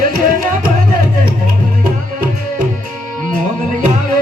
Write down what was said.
દેશે ને પરદેશે મોગલ આવે, મોગલ આવે.